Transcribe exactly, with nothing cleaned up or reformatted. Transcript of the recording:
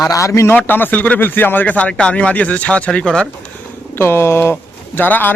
আর army নটটা আমরা sell করে ফেলছি, আমাদের কাছে আরেকটা আর্মি মাদি আছে ছাড়াছাড়ি করার। তো যারা।